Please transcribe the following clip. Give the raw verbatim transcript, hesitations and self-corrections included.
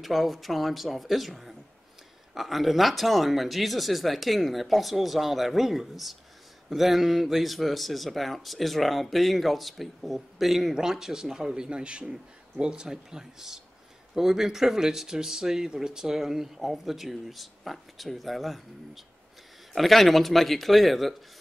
twelve tribes of Israel. And in that time, when Jesus is their king and the apostles are their rulers, then these verses about Israel being God's people, being righteous and a holy nation, will take place. But we've been privileged to see the return of the Jews back to their land. And again, I want to make it clear that